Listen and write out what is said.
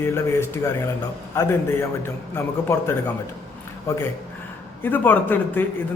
Waste കാര്യങ്ങളുണ്ടാവും. അതെന്ത് ചെയ്യാൻ പറ്റും? നമുക്ക് പുറത്തെടുക്കാൻ പറ്റും. ഓക്കെ, ഇത് പുറത്തെടുത്ത് ഇത്.